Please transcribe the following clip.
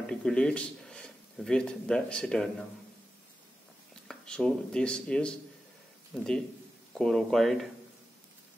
Articulates with the sternum. So this is the coracoid.